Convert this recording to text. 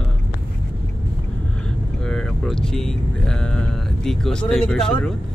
We're approaching Digos Diversion Road.